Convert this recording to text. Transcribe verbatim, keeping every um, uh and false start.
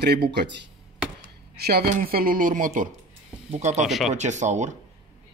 Trei bucăți. Și avem în felul următor. Bucata Așa. De procesaur.